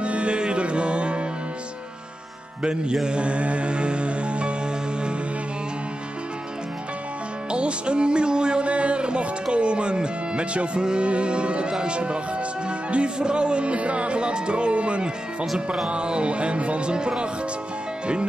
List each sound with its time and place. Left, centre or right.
0.0 s music: right
2.6 s speech: right
3.1 s music: right
7.5 s speech: right
8.6 s speech: right
10.8 s music: right
11.1 s speech: right